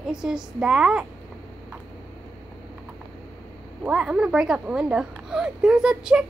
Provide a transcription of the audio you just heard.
It's just that. What? I'm gonna break up the window. There's a chicken.